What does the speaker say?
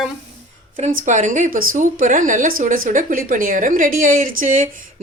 Friends பாருங்கள், இப்போ சூப்பராக நல்லா சுட சுட குழிப்பணியாரம் ரெடி ஆயிருச்சு.